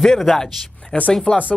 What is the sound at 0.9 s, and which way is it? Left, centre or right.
Speech, left.